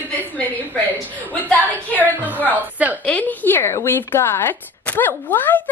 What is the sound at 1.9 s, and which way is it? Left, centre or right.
A woman's voice, right.